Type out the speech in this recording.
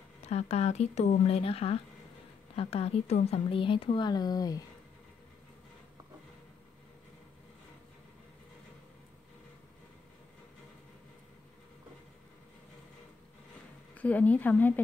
ทากาวที่ตูมเลยนะคะ ทากาวที่ตูมสำลีให้ทั่วเลย คืออันนี้ทำให้เป็น